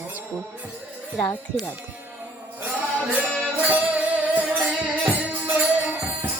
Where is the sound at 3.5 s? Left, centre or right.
Right.